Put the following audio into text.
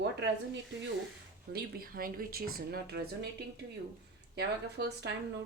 What resonate to you, leave behind which is not resonating to you. ಯಾವಾಗ first time.